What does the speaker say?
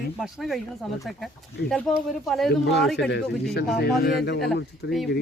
ഭക്ഷണം കഴിക്കുന്ന സമയത്തൊക്കെ ചിലപ്പോൾ ഇവർ പലതും മാറി കടിക്കുകയൊക്കെ ചെയ്യും. പാമ്പാന്ന് വിചാരിച്ചിട്ടല്ല. ഈ.